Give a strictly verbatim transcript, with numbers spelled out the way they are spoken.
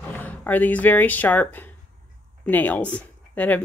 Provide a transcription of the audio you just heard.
are these very sharp nails that have